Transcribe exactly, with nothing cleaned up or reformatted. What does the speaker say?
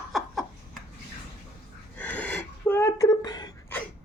Bad trip.